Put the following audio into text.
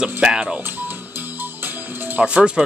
A battle. Our first